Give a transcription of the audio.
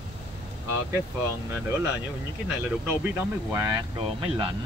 Cái phần nữa là những cái này là đụng đâu biết đó, máy quạt đồ, máy lạnh.